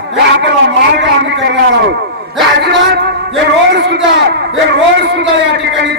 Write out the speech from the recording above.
हे आपल्याला मार्ग आम्ही करणार आहोत. हे अजिबात हे रोड सुद्धा या ठिकाणी.